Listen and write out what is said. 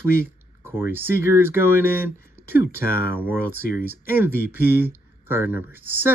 Week, Corey Seager is going in, two-time World Series MVP, card number 7.